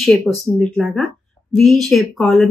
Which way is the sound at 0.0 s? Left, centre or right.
Centre.